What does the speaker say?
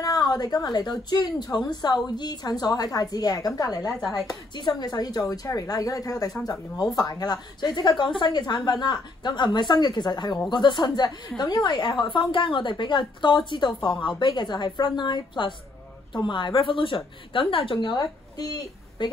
啦，我哋今日嚟到專寵獸醫診所喺太子嘅，咁隔離咧就係資深嘅獸醫做 Cherry 啦。如果你睇到第三集，嫌我好煩㗎啦，所以即刻講新嘅產品啦。咁啊唔係新嘅，其實係我覺得新啫。咁因為坊間我哋比較多知道防牛蜱嘅就係 Frontline Plus 同埋 Revolution，咁但係仲有一啲。比